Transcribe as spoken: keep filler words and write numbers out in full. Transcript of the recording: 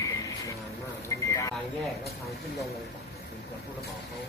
นานมากแล้วทางแยกและทางขึ้นลงอะไรต่างๆคือทางผู้รับเหมาเขา